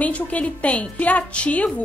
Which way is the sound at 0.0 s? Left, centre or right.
Left.